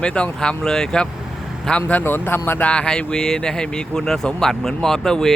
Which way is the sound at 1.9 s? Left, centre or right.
Left.